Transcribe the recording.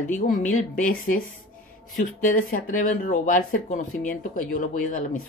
Digo mil veces si ustedes se atreven a robarse el conocimiento que yo les voy a dar a mis.